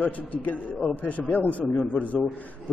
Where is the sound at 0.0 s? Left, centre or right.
Left.